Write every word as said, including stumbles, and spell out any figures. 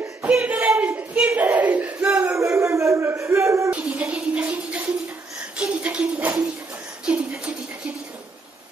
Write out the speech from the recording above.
Kill the devil! Kill the devil! Quietita, quietita, quietita, quietita, quietita, quietita, quietita, quietita, quietita, quietita.